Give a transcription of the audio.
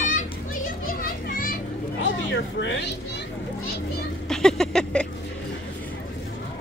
Will you be my friend? I'll be your friend. Thank you. Thank you.